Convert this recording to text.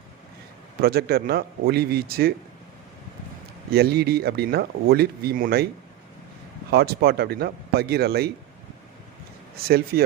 ப்ரொஜெக்டர்னால் ஒளி வீச்சு, எல்இடி அப்படின்னா ஒளிர் வீமுனை, ஹாட்ஸ்பாட் அப்படின்னா பகிரலை, செல்ஃபி.